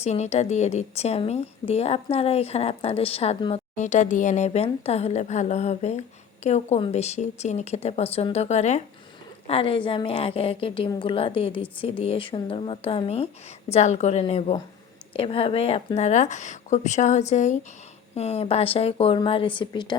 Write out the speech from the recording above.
চিনিটা দিয়ে দিচ্ছি আমি। দিয়ে আপনারা এখানে আপনাদের স্বাদ মতো চিনিটা দিয়ে নেবেন, তাহলে ভালো হবে। কেউ কম বেশি চিনি খেতে পছন্দ করে। আর এই যে আমি একে একে ডিমগুলো দিয়ে দিচ্ছি, দিয়ে সুন্দর মতো আমি জাল করে নেব। এভাবে আপনারা খুব সহজেই বাসায় কোরমা রেসিপিটা।